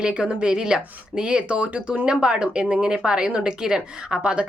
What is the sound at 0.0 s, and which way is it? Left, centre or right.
A woman's voice, right.